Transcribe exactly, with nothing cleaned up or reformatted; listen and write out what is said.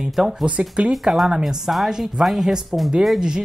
Então você clica lá na mensagem, vai em responder, digita